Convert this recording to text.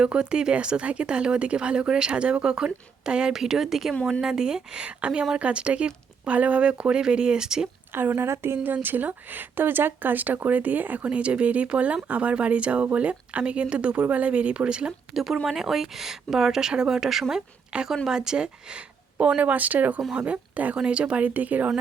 করতেই ব্যস্ত থাকি, তাহলে ওদিকে ভালো করে সাজাবো কখন? তাই আর ভিডিওর দিকে মন না দিয়ে আমি আমার কাজটাকে ভালোভাবে করে বেরিয়ে এসেছি। আর ওনারা তিনজন ছিল। তবে যাক, কাজটা করে দিয়ে এখন এই যে বেরিয়ে পড়লাম আবার বাড়ি যাবো বলে। আমি কিন্তু দুপুরবেলায় বেরিয়ে পড়েছিলাম, দুপুর মানে ওই 12টা 12:30টার সময়। এখন বাজছে 4:45 এরকম হবে। তো এখন এই যে বাড়ির দিকে রওনা।